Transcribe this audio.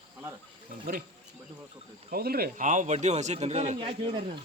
ಬರ್ರಿ, ಹೌದಿಲ್ರಿ? ಹಾವು ಬಡ್ಡಿ ಹೊಸೈತೇನ್ರಿ ಅದು? ಯಾಕೆ ಹೇಳಿದಾರೆ ನಾನು?